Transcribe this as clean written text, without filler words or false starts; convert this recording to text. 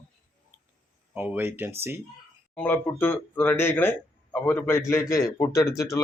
Wait and see. നമ്മളെ puttu ready ആയിക്കണേ. അപ്പോൾ ഒരു പ്ലേറ്റിലേക്ക് പുട്ടെടുത്തിട്ടുള്ള.